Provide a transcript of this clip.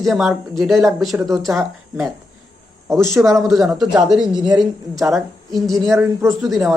যে মার্ক যেটাই লাগবে সেটা তো হচ্ছে ম্যাথ। অবশ্যই ভালো মতো জানো। তো যারা ইঞ্জিনিয়ারিং প্রস্তুতি নেওয়া।